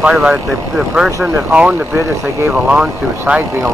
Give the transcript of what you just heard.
Part about it, the person that owned the business they gave a loan to, besides being a